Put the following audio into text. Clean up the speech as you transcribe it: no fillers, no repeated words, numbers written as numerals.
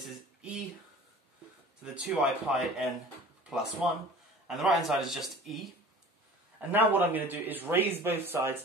This is e to the 2i pi n plus 1, and the right hand side is just e. And now what I'm going to do is raise both sides.